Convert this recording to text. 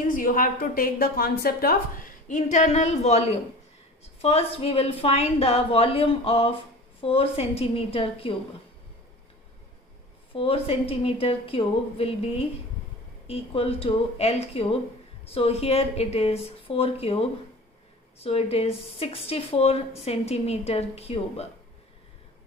You have to take the concept of internal volume. First we will find the volume of 4 centimeter cube. 4 centimeter cube will be equal to L cube. So here it is 4 cube. So it is 64 centimeter cube.